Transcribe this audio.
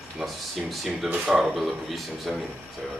У нас 7 ДВК робили по 8 замін. Це